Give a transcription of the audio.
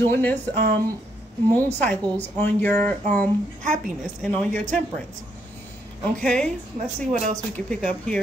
Doing this moon cycles on your happiness and on your temperance. Okay, let's see what else we can pick up here.